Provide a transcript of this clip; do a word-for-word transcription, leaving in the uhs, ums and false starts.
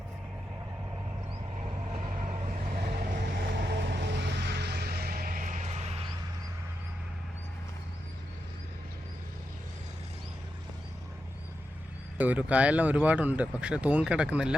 ഒരു കായെല്ലാം ഒരുപാടുണ്ട്, പക്ഷെ തൂങ്ങിക്കിടക്കുന്നില്ല.